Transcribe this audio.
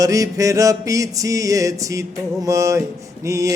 ফেরা পিছিয়েছি তোমায় নিয়ে।